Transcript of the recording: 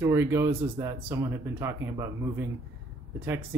Story goes is that someone had been talking about moving the tech scene.